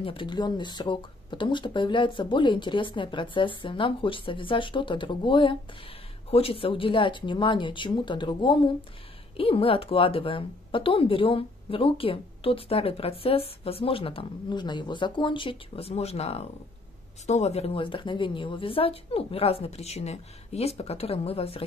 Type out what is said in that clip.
Неопределенный срок, потому что появляются более интересные процессы, нам хочется вязать что-то другое, хочется уделять внимание чему-то другому, и мы откладываем. Потом берем в руки тот старый процесс, возможно, там нужно его закончить, возможно, снова вернулось вдохновение его вязать, ну, разные причины есть, по которым мы возвращаемся.